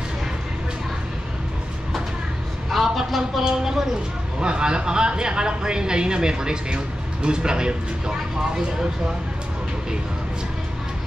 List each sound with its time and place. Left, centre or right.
2.7 s a sound: centre
3.4 s speech: centre
4.4 s speech: right